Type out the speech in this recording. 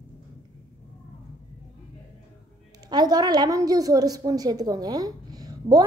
அதுக்கப்புறம் lemon juice ஒரு spoon சேர்த்துக்கோங்க.